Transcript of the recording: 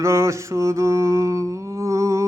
শুধু।